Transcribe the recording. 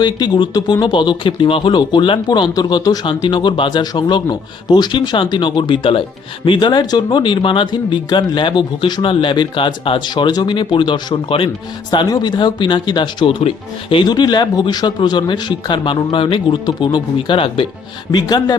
একটি গুরুত্বপূর্ণ পদক্ষেপ নেওয়া হলো কল্যাণপুর অন্তর্গত শান্তিনগর বাজার সংলগ্ন পশ্চিম শান্তিনগর বিদ্যালয়। বিদ্যালয়ের জন্য নির্মাণাধীন বিজ্ঞান ল্যাব ও ভোকেশনাল ল্যাবের কাজ আজ সরেজমিনে পরিদর্শন করেন স্থানীয় বিধায়ক পিনাকি দাস চৌধুরী। এই দুটি ল্যাব ভবিষ্যৎ প্রজন্মের শিক্ষার মানোন্নয়নে গুরুত্বপূর্ণ ভূমিকা রাখবে। বিজ্ঞান ল্যাব।